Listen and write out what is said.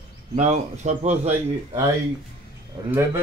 Now suppose I label.